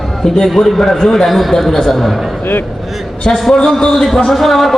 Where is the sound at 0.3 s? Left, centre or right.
Centre.